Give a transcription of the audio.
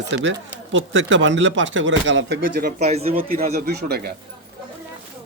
থাকবে। প্রত্যেকটা বান্ডিলে 5টা করে কালার থাকবে, যেটা প্রাইস দেবো 3200 টাকা।